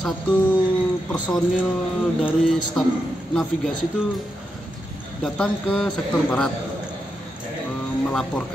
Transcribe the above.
Satu personil dari staf navigasi itu datang ke sektor barat melaporkan.